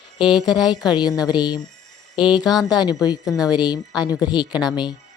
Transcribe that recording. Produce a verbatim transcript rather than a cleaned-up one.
ഏകരായി കഴിയുന്നവരെയും ഏകാന്തത അനുഭവിക്കുന്നവരെയും അനുഗ്രഹിക്കണമേ.